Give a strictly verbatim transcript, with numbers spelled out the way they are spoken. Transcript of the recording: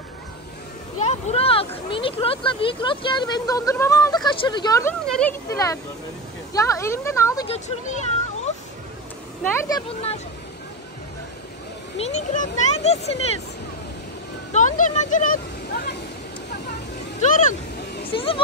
Ya Burak, minik Rot'la büyük Rot geldi. Benim dondurmamı aldı kaçırdı. Gördün mü nereye gittiler? Ya elimden aldı götürdü ya. Of. Nerede bunlar? Minik Rot neredesiniz? Dondurmacı Rot. Durun. Sizi